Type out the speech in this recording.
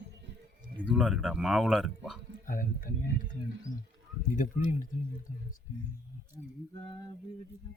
இதுலாம் இருக்குடா, மாவுலாம் இருக்குப்பா. அதை தனியாக எடுத்து எடுக்கணும். இதை புளி எடுத்து.